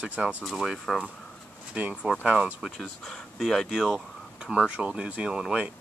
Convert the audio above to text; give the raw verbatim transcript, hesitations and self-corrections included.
Six ounces away from being four pounds, which is the ideal commercial New Zealand weight.